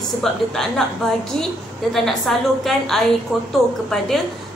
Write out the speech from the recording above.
Sebab dia tak nak bagi, dia tak nak salurkan air kotor kepada